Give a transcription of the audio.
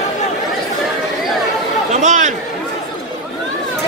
Come on.